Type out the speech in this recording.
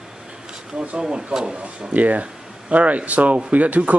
Well, it's all one color now, so. Yeah. All right, so we got two coats.